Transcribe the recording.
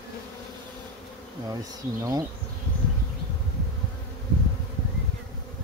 Alors ici, non.